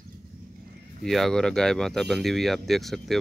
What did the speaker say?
ये आगोरा गाय माता बंधी हुई आप देख सकते हो।